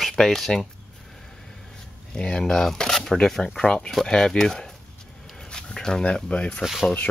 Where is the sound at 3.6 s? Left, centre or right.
Left.